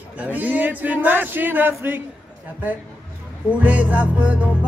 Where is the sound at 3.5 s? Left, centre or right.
Centre.